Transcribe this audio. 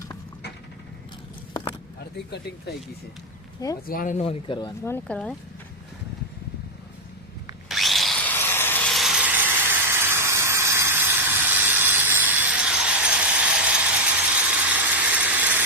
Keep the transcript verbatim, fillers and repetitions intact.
અડધી કટિંગ થઈ ગઈ છે. હે? હજુ આને નોની કરવાની. નોની કરવાની.